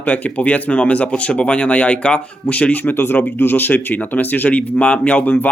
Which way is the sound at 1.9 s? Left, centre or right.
Left.